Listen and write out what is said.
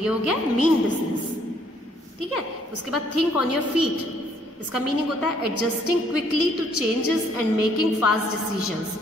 ये हो गया मीन बिजनेस, ठीक है। उसके बाद think on your feet, इसका मीनिंग होता है adjusting quickly to changes and making fast decisions.